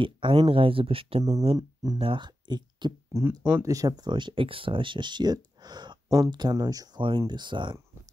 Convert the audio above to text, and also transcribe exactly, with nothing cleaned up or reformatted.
Die Einreisebestimmungen nach Ägypten, und ich habe für euch extra recherchiert und kann euch Folgendes sagen.